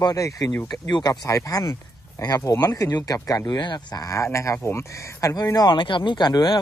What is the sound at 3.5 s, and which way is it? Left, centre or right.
Speech, left.